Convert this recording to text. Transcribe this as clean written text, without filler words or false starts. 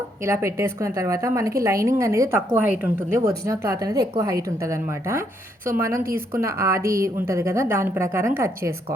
ఇలా పెట్టేసుకున్న తర్వాత మనకి లైనింగ్ అనేది తక్కువ హైట్ ఉంటుంది, ఒరిజినల్ క్లాత్ అనేది ఎక్కువ హైట్ ఉంటుంది అనమాట. సో మనం తీసుకున్న ఆది ఉంటుంది కదా, దాని ప్రకారం కట్ చేసుకోవాలి.